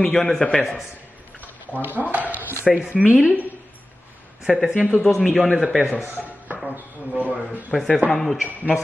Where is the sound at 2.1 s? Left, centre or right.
Right.